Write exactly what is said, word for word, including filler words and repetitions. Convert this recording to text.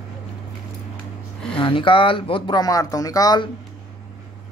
हाँ निकाल, बहुत बुरा मारता हूँ, निकाल।